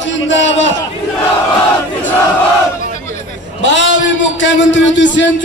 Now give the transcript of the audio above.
जिंदाबाद। भावी मुख्यमंत्री दुष्यंत।